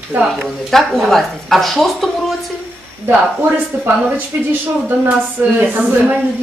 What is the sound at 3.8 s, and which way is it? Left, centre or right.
A woman's voice, right.